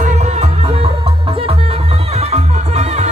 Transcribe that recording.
(no speech)